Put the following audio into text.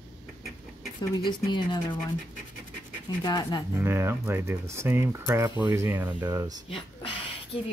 So we just need another one. And got nothing. No, they do the same crap Louisiana does. Yep. Give you.